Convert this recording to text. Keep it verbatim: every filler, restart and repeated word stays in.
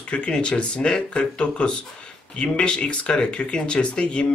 Kökün içerisinde kırk dokuz. yirmi beş x kare kökün içerisinde yirmi.